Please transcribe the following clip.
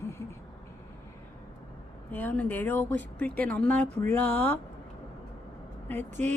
레오는 내려오고 싶을 땐 엄마를 불러. 알지?